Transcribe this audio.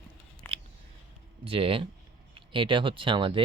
যে এটা হচ্ছে আমাদের।